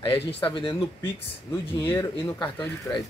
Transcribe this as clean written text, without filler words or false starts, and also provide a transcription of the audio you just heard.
Aí a gente tá vendendo no Pix, no dinheiro e no cartão de crédito.